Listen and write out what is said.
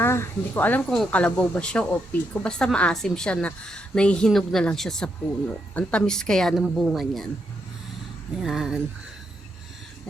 Hindi ko alam kung kalabaw ba siya o piko. Basta maasim siya na nahihinog na lang siya sa puno. Ang tamis kaya ng bunga niyan. Ayan.